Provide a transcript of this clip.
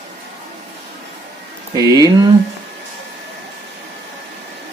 Paint.